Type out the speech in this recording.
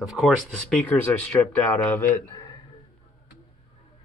Of course, the speakers are stripped out of it.